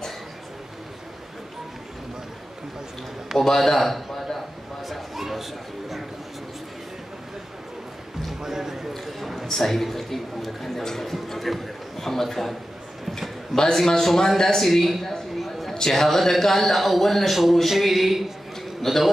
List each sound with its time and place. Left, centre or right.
3.3 s a man's voice: centre
4.8 s a sound: centre
8.4 s a sound: centre
9.5 s a man's voice: centre
10.8 s a man's voice: centre
11.1 s a man's voice: centre
13.6 s a man's voice: centre
14.6 s a sound: centre
15.9 s a man's voice: centre